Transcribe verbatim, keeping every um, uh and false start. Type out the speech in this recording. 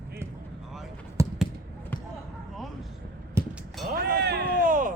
아, nice.